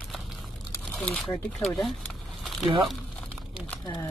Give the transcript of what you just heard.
Thing for Dakota. Yeah. It's